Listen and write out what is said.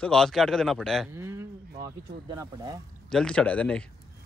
तो घास काट के देना पड़ा है। बाकी चूत देना पड़ा है। जल्दी चढ़ा देने।